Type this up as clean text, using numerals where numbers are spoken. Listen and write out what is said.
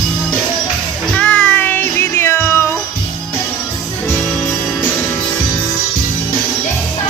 Hi! Video!